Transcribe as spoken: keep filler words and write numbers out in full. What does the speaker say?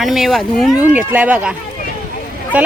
आणि मेवा धुवून बिवून घेतलाय बघा. चला.